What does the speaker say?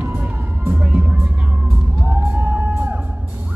Ready to freak out.